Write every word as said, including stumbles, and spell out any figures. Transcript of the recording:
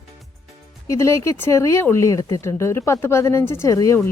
ഇതിലേക്ക് ചെറിയ ഉള്ളി എടുത്തിട്ടുണ്ട്. ഒരു പത്ത് പതിനഞ്ച് ചെറിയ ഉള്ളി.